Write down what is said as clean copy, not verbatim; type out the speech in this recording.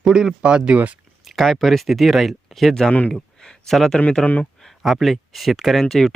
पुढील 5 दिवस काय परिस्थिती राहील हे जाणून घेऊ. चला तर मित्रांनो, आपले शेतकऱ्यांचे यूट्यूब.